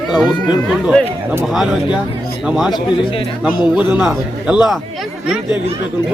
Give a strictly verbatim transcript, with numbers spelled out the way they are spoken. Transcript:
ಹೋಗಿ ಬೇಡ್ಕೊಂಡು ನಮ್ಮ ಆರೋಗ್ಯ, ನಮ್ಮ ಆಸ್ತಿ, ನಮ್ಮ ಊರಿನ ಎಲ್ಲ ನೆಮ್ಮದಿಯಾಗಿರ್ಬೇಕು.